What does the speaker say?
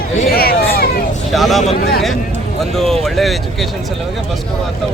ಶಾಲಾ ಮಕ್ಕಳಿಗೆ ಒಂದು ಒಳ್ಳೆಯ ಎಜುಕೇಷನ್ ಸಲುವಾಗಿ ಬಸ್ ಕೊಡುವಂಥ.